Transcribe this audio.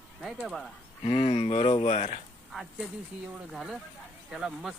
नाही काय बाळा? बरोबर. आजच्या दिवशी एवढं झालं, त्याला मस्त.